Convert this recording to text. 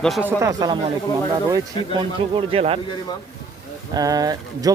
দর্শক শ্রোতা, আসসালামু আলাইকুম। আমরা রয়েছি পঞ্চগড় জেলার।